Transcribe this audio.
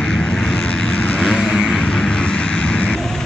(no speech)